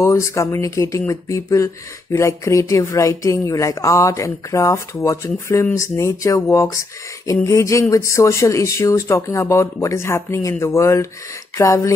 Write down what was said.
Communicating with people, you like creative writing, you like art and craft, watching films, nature walks, engaging with social issues, talking about what is happening in the world, traveling.